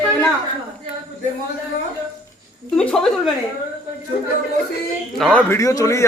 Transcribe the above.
না, তুমি ছবি তুলবে না। আমার ভিডিও চলেই।